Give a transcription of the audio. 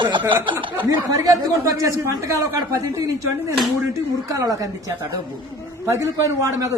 మీరు పరిగెత్తుకుంటూ వచ్చేసి పంటకాల కాడ 10ంటికి నించోండి, నేను 3ంటికి మురుకాలలో అందించేస్తా డబ్బు. పగిలిపోయిన వాడి మీద.